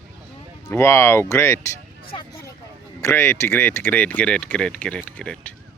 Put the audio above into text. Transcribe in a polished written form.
Wow, great. সাবধানে করবেন। Great, great, great, great, great, great, great.